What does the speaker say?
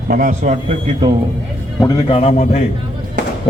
मला असं वाटतं की तो पुढील काळामध्ये.